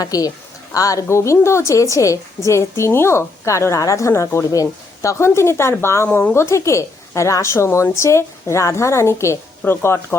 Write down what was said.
আর গোবিন্দও চেয়েছে যে তিনিও কারোর আরাধনা করবেন। তখন তিনি তার বাম অঙ্গ থেকে রাসমঞ্চে রাধারানীকে প্রকট।